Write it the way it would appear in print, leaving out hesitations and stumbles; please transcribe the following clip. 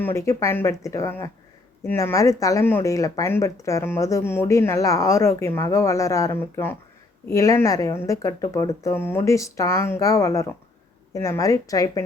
முடிக்கு பயன்படுத்திட்டு வாங்க. இந்த மாதிரி தலைமுடியில் பயன்படுத்திட்டு வரும்போது முடி நல்லா ஆரோக்கியமாக வளர ஆரம்பிக்கும். இளநரை வந்து கட்டுப்படுத்தும். முடி ஸ்ட்ராங்காக வளரும். இந்த மாதிரி ட்ரை பண்ணி.